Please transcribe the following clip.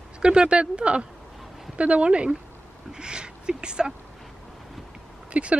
Ska du börja bädda? Bädda ordning? Fixa. Fixa.